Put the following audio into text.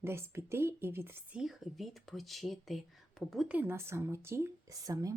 Десь піти і від всіх відпочити, побути на самоті з самим.